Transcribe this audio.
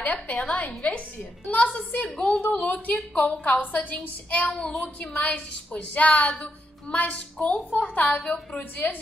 A pena investir. Nosso segundo look com calça jeans é um look mais despojado, mais confortável para o dia a dia.